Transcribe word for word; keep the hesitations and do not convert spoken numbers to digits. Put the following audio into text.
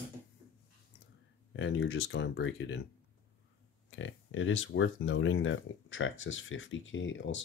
And you're just going to break it in. Okay, it is worth noting that Traxxas fifty K also